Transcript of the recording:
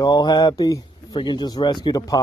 All happy. Freaking just rescued a